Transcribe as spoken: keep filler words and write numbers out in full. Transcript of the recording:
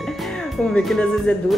Vamos ver que ele às vezes é duro.